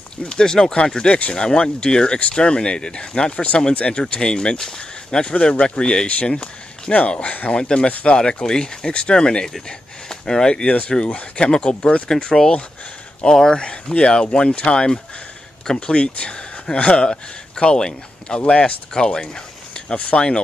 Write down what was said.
There's no contradiction. I want deer exterminated, not for someone's entertainment, not for their recreation. No, I want them methodically exterminated. All right, either through chemical birth control or, yeah, one-time complete culling, a last culling, a final.